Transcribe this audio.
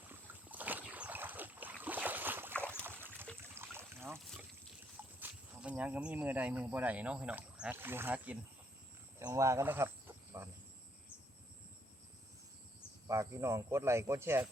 เอา บ่เป็นหยังก็มีมือใดมือบ่ได้เนาะพี่น้องหาอยู่หากิน จังว่ากันนะครับบ้าน ฝากพี่น้องกดไลค์กดแชร์